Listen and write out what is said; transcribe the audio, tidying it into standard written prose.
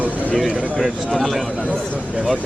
Okay.